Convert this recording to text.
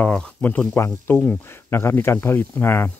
มณฑลกวางตุ้งนะครับ มีการผลิตมา